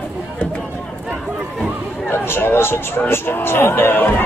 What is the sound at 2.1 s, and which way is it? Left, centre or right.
Speech, left.